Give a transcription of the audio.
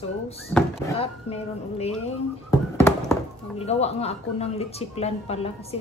Sauce. At meron uling maggawa nga ako ng leche flan pala kasi.